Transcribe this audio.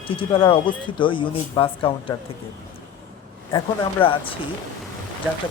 টিটিপাড়ার অবস্থিত unique bus counter থেকে। এখন আমরা আছি যাত্রা।